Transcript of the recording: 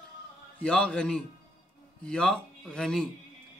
Ya Gani, Ya Gani.